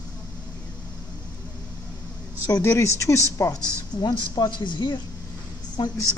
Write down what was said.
So there is two spots. One spot is here. Let's